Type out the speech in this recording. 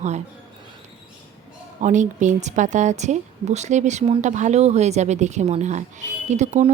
হয়। অনেক বেঞ্চ পাতা আছে, বসলে বেশ মনটা ভালোও হয়ে যাবে দেখে মনে হয়, কিন্তু কোনো।